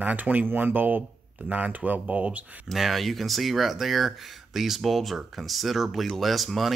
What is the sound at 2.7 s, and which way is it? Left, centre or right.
Speech, centre.